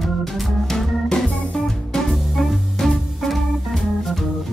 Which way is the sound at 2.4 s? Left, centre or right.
Centre.